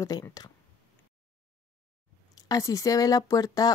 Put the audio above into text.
Dentro. Así se ve la puerta.